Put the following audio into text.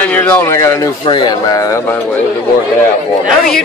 Years old and I got a new friend, man. That might work it out for me. Oh, you